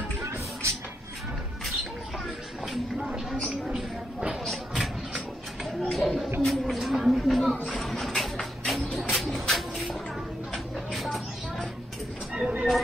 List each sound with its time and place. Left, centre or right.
0.2 s music: right
2.6 s a sound: centre
4.5 s a sound: centre
7.6 s music: centre
10.5 s vehicle: centre
12.4 s vehicle: centre